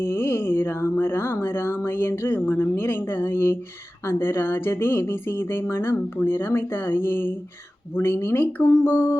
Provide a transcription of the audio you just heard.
ராம ராம ராம என்று மனம் நிறைந்தாயே, அந்த ராஜதேவி சீதை மனம் புனரமைத்தாயே. உன்னை நினைக்கும்.